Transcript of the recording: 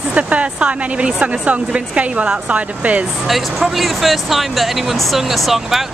This is the first time anybody's sung a song to Vince Cable outside of Biz. It's probably the first time that anyone's sung a song about